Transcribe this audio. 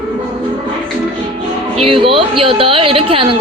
일곱, 여덟 이렇게 하는.